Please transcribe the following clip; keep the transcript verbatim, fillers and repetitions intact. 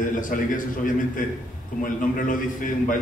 Las alegrías es obviamente, como el nombre lo dice, un baile.